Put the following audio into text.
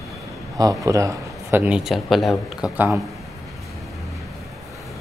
और पूरा furniture plywood का काम।